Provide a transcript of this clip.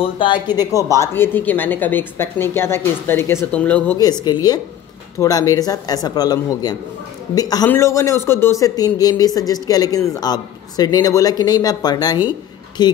बोलता है कि देखो बात ये थी कि मैंने कभी एक्सपेक्ट नहीं किया था कि इस तरीके से तुम लोग होगे, इसके लिए थोड़ा मेरे साथ ऐसा प्रॉब्लम हो गया। हम लोगों ने उसको 2 से 3 गेम भी सजेस्ट किया, लेकिन अब सिडनी ने बोला कि नहीं मैं पढ़ना ही ठीक।